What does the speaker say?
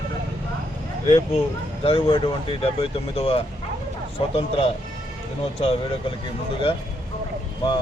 రేపు జరగబోయేటువంటి 79వ స్వతంత్ర దినోత్సవ వేడుకలకి ముందుగా మా